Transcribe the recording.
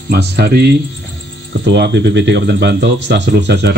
Mas Hari, Ketua BPBD Kabupaten Bantul, serta seluruh jajaran.